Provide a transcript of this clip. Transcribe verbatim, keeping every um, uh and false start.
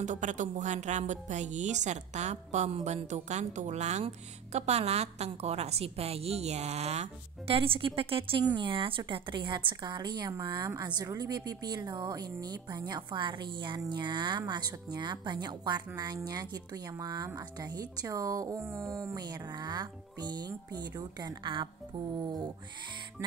Untuk pertumbuhan rambut bayi serta pembentukan tulang kepala tengkorak si bayi ya. Dari segi packagingnya sudah terlihat sekali ya Mam, Azruli Baby Pillow ini banyak variannya, maksudnya banyak warnanya gitu ya Mam. Ada hijau, ungu, merah, pink, biru, dan abu. Nah,